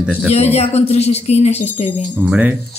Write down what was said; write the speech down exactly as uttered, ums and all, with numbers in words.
Este juego. Yo Ya con tres skins estoy bien. Hombre.